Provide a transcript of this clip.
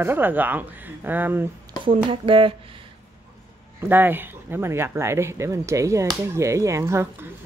Rất là gọn, Full HD. Đây, để mình gặp lại đi, để mình chỉ cho dễ dàng hơn.